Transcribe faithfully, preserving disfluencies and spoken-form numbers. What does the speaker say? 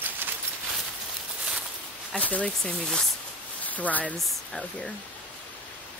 I feel like Sammy just thrives out here.